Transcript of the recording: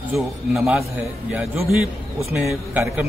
जो नमाज है या जो भी उसमें कार्यक्रम।